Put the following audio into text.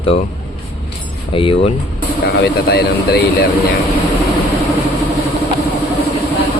Ito. Ayun. Kakabit na tayo ng trailer niya.